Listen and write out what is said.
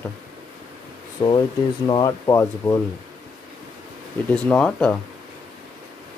So it is not possible. It is not.